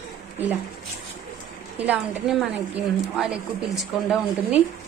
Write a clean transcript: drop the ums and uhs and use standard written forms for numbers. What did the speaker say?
ఇలా ఇలా ఉంటేనే మనకి ఆయిల్ ఎక్కువ పీల్చకుండా ఉంటుంది.